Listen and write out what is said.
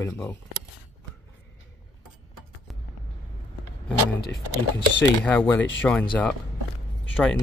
Bowl. And if you can see how well it shines up, straighten.